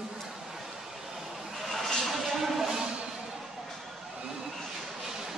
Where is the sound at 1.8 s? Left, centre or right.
Centre.